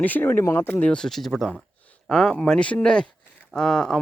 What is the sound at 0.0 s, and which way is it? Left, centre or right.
Speech, left.